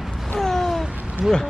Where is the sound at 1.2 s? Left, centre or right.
Centre.